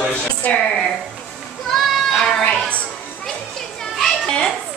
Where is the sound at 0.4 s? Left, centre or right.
Left.